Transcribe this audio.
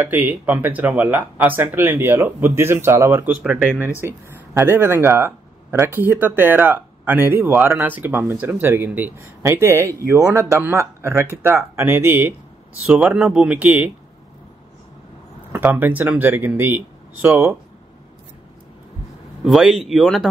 పంపించడం వల్ల ఆ సెంట్రల్ ఇండియాలో బుద్ధిజం చాలా వరకు స్ప్రెడ్ అయిందనేసి, అదేవిధంగా రఖిహిత తేరా అనేది వారణాసికి పంపించడం జరిగింది. అయితే యోన దమ్మ రకిత అనేది సువర్ణ భూమికి పంపించడం జరిగింది. సో వైల్ యోన